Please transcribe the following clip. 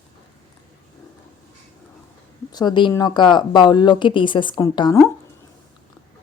So దీన్ని ఒక బౌల్లోకి తీసేసుకుంటాను.